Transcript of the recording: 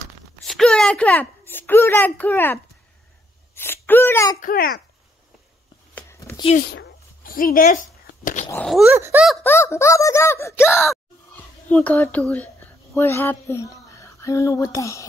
Screw that crap! Screw that crap! Screw that crap! You see this? Oh my god! Oh my god, dude. What happened? I don't know what the heck.